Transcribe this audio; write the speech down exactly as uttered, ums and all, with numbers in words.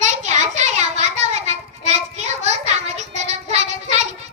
अशा या वातावरणात राजकीय व सामाजिक जडणघडण झाली.